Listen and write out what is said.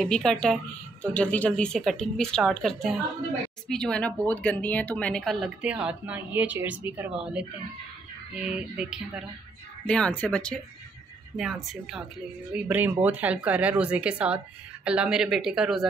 भी कट है, तो जल्दी जल्दी से कटिंग भी स्टार्ट करते हैं। भी जो है ना बहुत गंदी हैं, तो मैंने कहा लगते हाथ ना ये चेयर्स भी करवा लेते हैं। ये देखें ज़रा ध्यान से बच्चे, ध्यान से उठा के ले। इब्राहिम बहुत हेल्प कर रहा है रोज़े के साथ। अल्लाह मेरे बेटे का रोज़ा।